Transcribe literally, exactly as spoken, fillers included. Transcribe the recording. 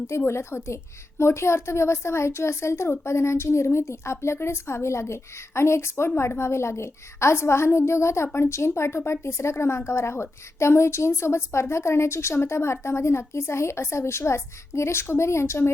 ते बोलत होते. मोठी अर्थव्यवस्था व्हायची असेल तर उत्पादनांची निर्मिती आपल्याकडेच व्हावी लागेल आणि एक्सपोर्ट वाढवावे लागेल. आज वाहन उद्योगात आपण चीन पाठोपाठ तिसऱ्या क्रमांकावर आहोत. त्यामुळे चीनसोबत स्पर्धा करण्याची क्षमता भारतामध्ये नक्कीच आहे, असा विश्वास गिरीश कुबेर यांच्या.